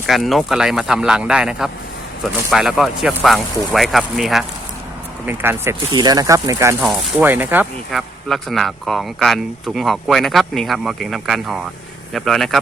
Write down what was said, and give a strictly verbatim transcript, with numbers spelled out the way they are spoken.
กันนกอะไรมาทำรังได้นะครับ ส่วนลงไปแล้วก็เชือกฟางผูกไว้ครับนี่ฮะ ก็เป็นการเสร็จพิธีแล้วนะครับ ในการห่อกล้วยนะครับนี่ครับ ลักษณะของการถุงห่อกล้วยนะครับนี่ครับหมอเก่งทำการห่อเรียบร้อยนะครับ